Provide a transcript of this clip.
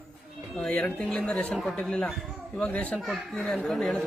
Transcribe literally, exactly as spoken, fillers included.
ಎರಡು ತಿಂಗಳಿಂದ ರೇಷನ್ ಕೊಟ್ಟಿರಲಿಲ್ಲ, ಇವಾಗ ರೇಷನ್ ಕೊಡ್ತೀನಿ ಅನ್ಕೊಂಡು ಹೇಳಿದ್ರು.